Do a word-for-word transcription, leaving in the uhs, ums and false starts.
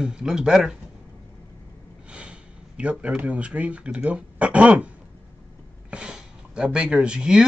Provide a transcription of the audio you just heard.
Looks better. Yep, everything on the screen. Good to go. That Baker is huge.